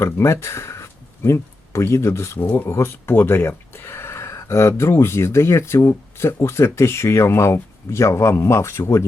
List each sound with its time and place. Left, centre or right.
0.0 s speech: left